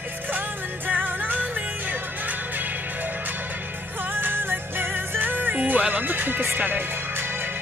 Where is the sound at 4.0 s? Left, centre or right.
Right.